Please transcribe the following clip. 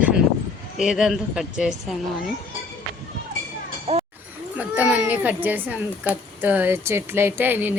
ఏదంతా cut చేశాను అని మొత్తం అన్నీ కట్ చేసాం. చెట్లు అయితే.